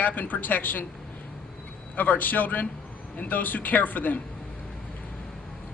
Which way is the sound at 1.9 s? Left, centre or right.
Left.